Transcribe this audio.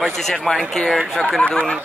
Wat je zeg maar een keer zou kunnen doen.